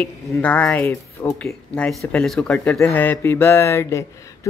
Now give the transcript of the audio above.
Knife, okay, knife से पहले इसको कट करते हैं। Happy birthday.